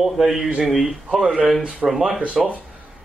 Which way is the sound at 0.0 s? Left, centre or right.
Centre.